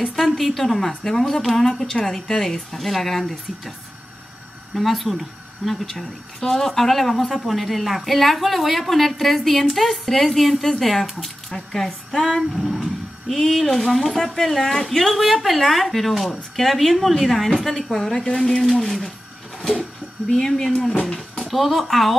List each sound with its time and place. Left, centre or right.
0.2 s a woman's voice: centre
4.7 s a woman's voice: centre
12.5 s a sound: centre
13.4 s speech: centre
18.0 s a woman's voice: centre
20.3 s a woman's voice: centre
21.2 s speech: centre